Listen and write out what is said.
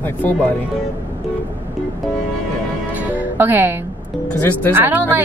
Like full body. Yeah. Okay. Because there's I don't like.